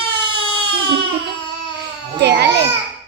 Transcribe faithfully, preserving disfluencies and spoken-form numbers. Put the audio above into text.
તે હાલે.